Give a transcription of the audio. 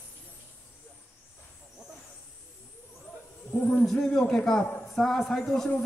5分10秒経過。さあ斉藤志郎。